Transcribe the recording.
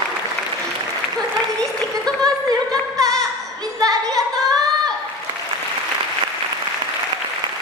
本当にミスティックとファーストよかった。みんなありがとう。